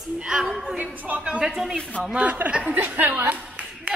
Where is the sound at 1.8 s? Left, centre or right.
Centre.